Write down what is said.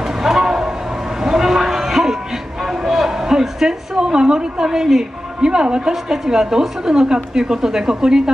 はい、戦争を守るために今私たちはどうするのかっていうことでここに立